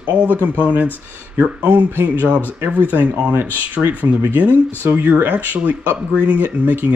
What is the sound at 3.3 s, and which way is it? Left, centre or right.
Speech, right.